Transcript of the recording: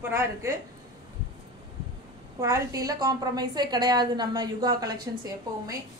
சூப்பராக இருக்குது. குவாலிட்டியில் காம்ப்ரமைஸே கிடையாது நம்ம யுகா கலெக்ஷன்ஸ் எப்போவுமே.